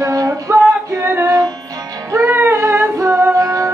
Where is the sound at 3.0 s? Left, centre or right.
Right.